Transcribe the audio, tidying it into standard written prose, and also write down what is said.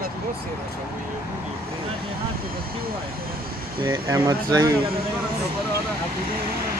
ये अहमद ज़ई।